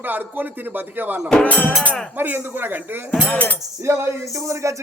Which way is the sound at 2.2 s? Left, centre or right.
Right.